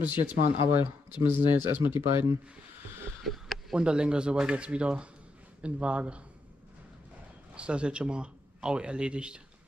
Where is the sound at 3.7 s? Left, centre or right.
Centre.